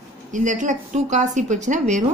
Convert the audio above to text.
இந்த இடத்துல 2 cos C போச்சுன்னா வெறும்.